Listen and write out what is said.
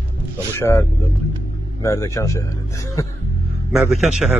Bu şəhər Mərdəkan şəhəridir. Mərdəkan şəhəri.